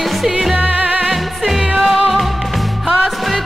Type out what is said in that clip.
In silenzio.